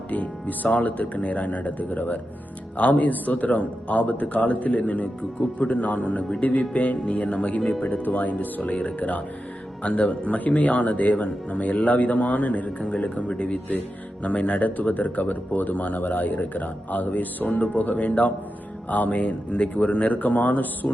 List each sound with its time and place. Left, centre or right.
0.1 s speech: left
2.7 s speech: left
8.0 s speech: left
8.4 s speech: left
8.7 s speech: left
9.8 s speech: left
12.9 s speech: left
14.6 s speech: left
17.5 s speech: left
18.9 s speech: left